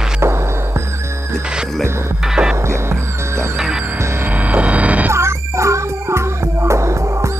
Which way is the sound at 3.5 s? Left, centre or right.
Centre.